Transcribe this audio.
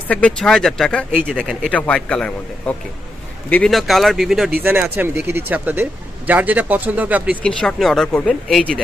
থাকবে 6000 টাকা। এই যে দেখেন, এটা হোয়াইট কালারের মধ্যে। ওকে, বিভিন্ন কালার বিভিন্ন ডিজাইনে আছে, আমি দেখিয়ে দিচ্ছি আপনাদের। যার যেটা পছন্দ হবে আপনি স্ক্রিনশট নিয়ে অর্ডার করবেন। এই যে।